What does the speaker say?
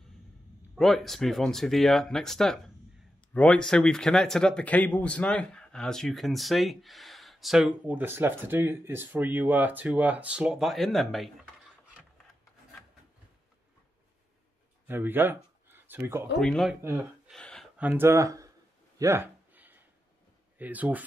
Right, let's move on to the next step. Right, so we've connected up the cables now, as you can see. So all that's left to do is for you to slot that in then, mate. There we go. So we've got a green light there. And yeah, it's all